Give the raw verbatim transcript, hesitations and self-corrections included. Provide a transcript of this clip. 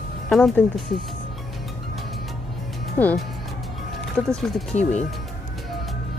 I don't think this is... Hmm. I thought this was the kiwi.